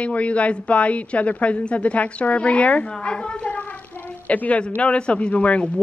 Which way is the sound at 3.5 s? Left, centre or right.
Left.